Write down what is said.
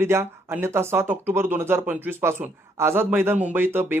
द्या, अन्यथा 7 ऑक्टोबर 2025 पासून आझाद मैदान, मुंबई इथं.